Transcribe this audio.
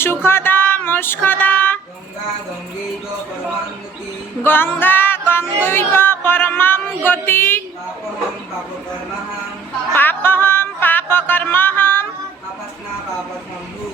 সুখদা মোক্ষদা। গঙ্গা গঙ্গৈব পরমাং গতি। গঙ্গা গঙ্গৈব পরমাং গতি। পাপহং পাপকর্মাহং। পাপহং পাপকর্মাহং। পাপাত্মা পাপশম্ভু।